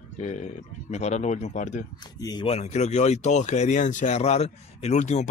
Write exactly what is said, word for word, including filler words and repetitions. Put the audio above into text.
Que mejorar los últimos partidos. Y bueno, creo que hoy todos querían cerrar el último.